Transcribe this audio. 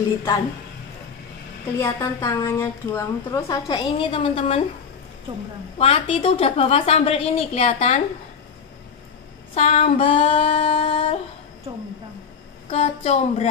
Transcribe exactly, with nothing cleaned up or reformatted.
Kelihatan. Kelihatan tangannya doang. Terus ada ini teman-teman. Combrang. Wati itu udah bawa sambal ini kelihatan. Sambal Combrang. Kecombrang.